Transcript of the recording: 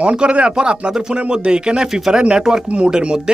On করে দেওয়ার পর আপনাদের ফোনের মধ্যে এখানে free ফায়ারের নেটওয়ার্ক মোডের মধ্যে।